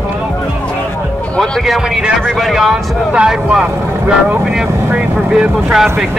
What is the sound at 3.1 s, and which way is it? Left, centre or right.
Speech, centre.